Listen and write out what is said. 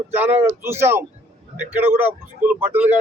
చాలా చూసాం, ఎక్కడ కూడా స్కూల్ బట్టలు.